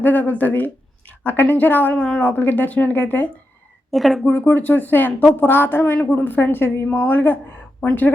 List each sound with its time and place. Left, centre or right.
0.0 s speech: left
3.9 s a woman's voice: centre
4.3 s speech: left